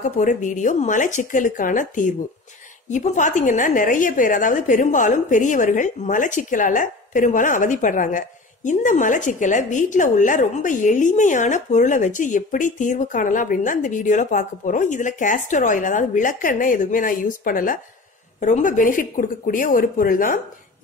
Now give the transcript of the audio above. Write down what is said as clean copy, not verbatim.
போற வீடியோ மலச்சிக்கலுக்கான தீர்வு. இப்போ பாத்தீங்கன்னா நிறைய பேர், அதாவது பெரும்பாலும் பெரியவர்கள் மலச்சிக்கலால பெரும்பாலும் அவதிப்படுறாங்க. இந்த மலச்சிக்கலை வீட்டுல உள்ள ரொம்ப எளிமையான பொருளை வச்சு எப்படி தீர்வு காணலாம் அப்படின்னு தான் இந்த வீடியோல பார்க்க போறோம். இதுல கேஸ்டர் ஆயில், அதாவது விளக்கெண்ணெய் எதுவுமே நான் யூஸ் பண்ணல. ரொம்ப பெனிஃபிட் கொடுக்கக்கூடிய ஒரு பொருள் தான்.